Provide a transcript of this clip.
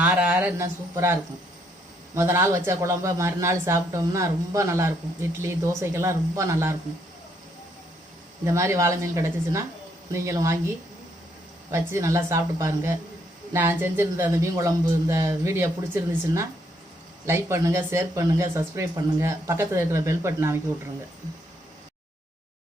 ஆற ஆற இன்னும் சூப்பராக இருக்கும். முத நாள் வச்ச குழம்ப மறுநாள் சாப்பிட்டோம்னா ரொம்ப நல்லாயிருக்கும். இட்லி தோசைக்கெல்லாம் ரொம்ப நல்லாயிருக்கும். இந்த மாதிரி வாழை மீன் கிடச்சிச்சின்னா நீங்களும் வாங்கி வச்சு நல்லா சாப்பிட்டு பாருங்கள். நான் செஞ்சுருந்த அந்த மீன் குழம்பு இந்த வீடியோ பிடிச்சிருந்துச்சுன்னா லைக் பண்ணுங்கள், ஷேர் பண்ணுங்கள், சப்ஸ்கிரைப் பண்ணுங்கள். பக்கத்தில் இருக்கிற பெல் பட்டனை அமைக்கி விட்ருங்க.